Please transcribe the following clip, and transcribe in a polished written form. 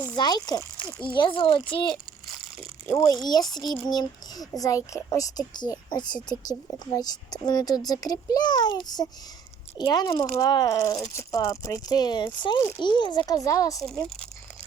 Зайки і є золоті, ой, і є срібні зайки. Ось такі, як бачите, вони тут закріпляються. Я не могла, типа, пройти цей і заказала собі.